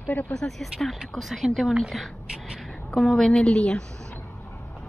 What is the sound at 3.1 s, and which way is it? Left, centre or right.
Speech, centre.